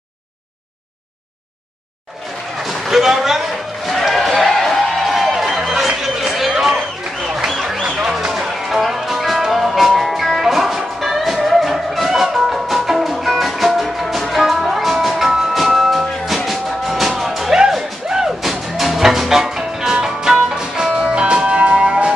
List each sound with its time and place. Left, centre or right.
2.6 s a sound: centre
4.4 s music: centre
8.1 s music: centre
18.4 s music: centre; by 22.1 s right